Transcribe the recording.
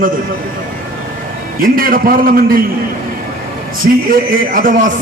ഇന്ത്യയുടെ പാർലമെന്റിൽ CAA അഥവാ.